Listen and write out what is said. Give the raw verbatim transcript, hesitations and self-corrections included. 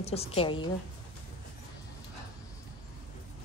To scare you.